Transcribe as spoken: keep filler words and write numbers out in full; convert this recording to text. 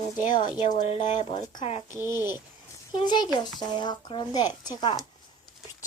있는데요. 얘 원래 머리카락이 흰색이었어요. 그런데 제가.